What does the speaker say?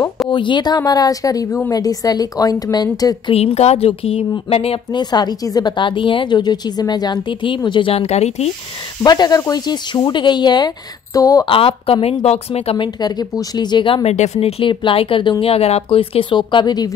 तो ये था हमारा आज का रिव्यू मेडिसेलिक ऑइंटमेंट क्रीम का, जो कि मैंने अपने सारी चीज़ें बता दी हैं, जो जो चीज़ें मैं जानती थी, मुझे जानकारी थी। बट अगर कोई चीज़ छूट गई है तो आप कमेंट बॉक्स में कमेंट करके पूछ लीजिएगा, मैं डेफिनेटली रिप्लाई कर दूंगी। अगर आपको इसके सोप का भी रिव्यू